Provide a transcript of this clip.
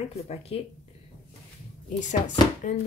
le paquet. Et ça, c'est 1